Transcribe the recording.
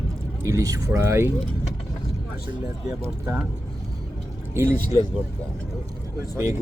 ইলিশ fry, ইলিশ লেজ ভর্তা।